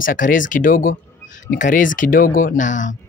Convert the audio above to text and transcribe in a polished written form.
Akaraise kidogo, nikaraise kidogo na.